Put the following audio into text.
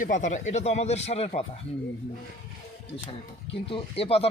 পাতাটা, এটা তো আমাদের সারের পাতা, কিন্তু এ পাতা।